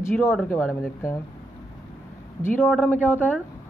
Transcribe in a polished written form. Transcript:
Zero order के बारे में देखते हैं। जीरो ऑर्डर में क्या होता है?